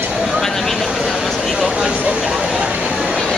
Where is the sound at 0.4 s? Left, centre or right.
Centre.